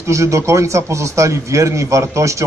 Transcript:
Którzy do końca pozostali wierni wartościom.